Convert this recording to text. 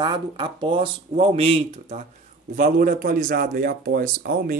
Após o aumento, tá? O valor atualizado aí após aumento.